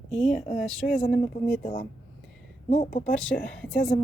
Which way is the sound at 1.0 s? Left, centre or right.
Left.